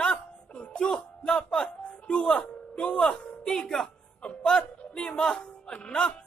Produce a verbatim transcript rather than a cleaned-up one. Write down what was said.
Enam, tujuh, delapan, dua, dua, tiga, empat, lima, enam.